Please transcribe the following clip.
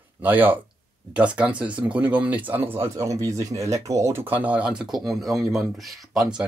Naja, das Ganze ist im Grunde genommen nichts anderes, als irgendwie sich einen Elektroautokanal anzugucken und irgendjemand spannt sein